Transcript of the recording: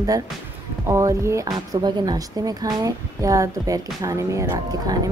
अंदर। और ये आप सुबह के नाश्ते में खाएं या दोपहर के खाने में या रात के खाने में।